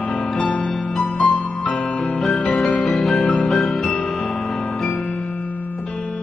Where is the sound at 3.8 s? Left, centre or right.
Centre.